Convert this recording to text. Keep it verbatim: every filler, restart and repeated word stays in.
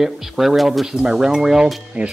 square rail versus my round rail. I'm gonna